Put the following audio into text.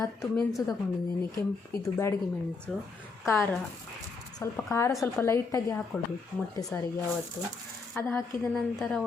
10 ಮೆಣಸು ತಗೊಂಡಿದ್ದೇನೆ, ಕೆಂಪು ಇದು ಬ್ಯಾಡಗಿ ಮೆಣಸು. ಖಾರ ಸ್ವಲ್ಪ ಲೈಟಾಗಿ ಹಾಕ್ಕೊಳ್ಬೇಕು ಮೊಟ್ಟೆ ಸಾರಿಗೆ ಯಾವತ್ತು. ಅದು ಹಾಕಿದ ನಂತರ.